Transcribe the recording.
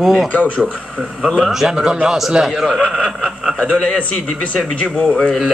الكاوشوك. والله مشان يطلعوا اسلاك. هذول يا سيدي بس بيجيبوا.